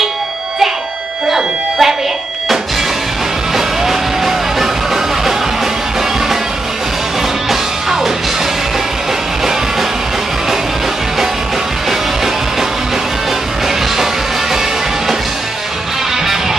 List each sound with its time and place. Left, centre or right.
1.3 s music: centre
3.5 s music: centre